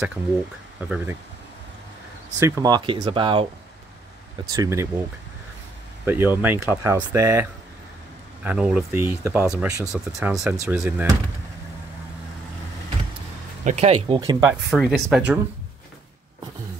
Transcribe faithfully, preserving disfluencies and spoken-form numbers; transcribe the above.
Second walk of everything. Supermarket is about a two minute walk, but your main clubhouse there and all of the, the bars and restaurants of the town centre is in there. Okay, walking back through this bedroom.